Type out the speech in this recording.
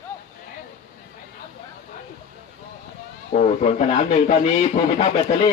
โอ้ส่วนสนามหนึ่งตอนนี้ภูพิทักษ์แบตเตอรี่